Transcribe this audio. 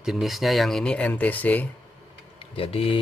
Jenisnya yang ini NTC. Jadi